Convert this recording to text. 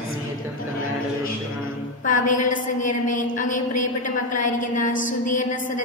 സമയത്തും തമ്പുരാനോട് അപേക്ഷിക്കണമേ. പാപികളുടെ സങ്കേതമേ, അങ്ങേ പ്രിയപ്പെട്ട മക്കളായിരിക്കുന്ന ശുദ്ധീകരണ.